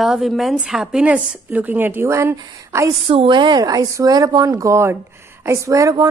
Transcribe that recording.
Love, immense happiness looking at you. And I swear upon God, I swear upon